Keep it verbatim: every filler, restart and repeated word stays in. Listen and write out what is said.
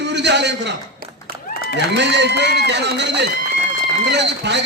అభివృద్ధి ఆలయం ఎమ్మెల్యే అయిపోయింది జనం అందరిది. అందులోకి.